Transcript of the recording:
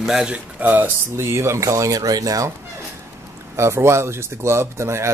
Magic sleeve, I'm calling it right now. For a while it was just a glove, but then I